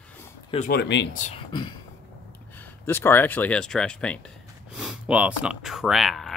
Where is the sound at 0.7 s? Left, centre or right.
Left.